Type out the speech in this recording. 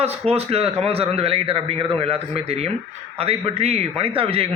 ஹோஸ்ட்டில் Kamal sir வந்து விலகிட்டார் அப்படிங்கிறது உங்க எல்லாத்துக்குமே தெரியும். அதை பற்றி வனிதா விஜயகுமார்.